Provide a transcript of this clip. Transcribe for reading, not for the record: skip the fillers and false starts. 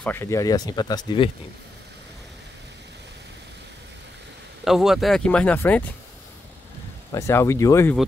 Faixa de areia assim para estar se divertindo. Eu vou até aqui mais na frente. Vai encerrar o vídeo de hoje. Vou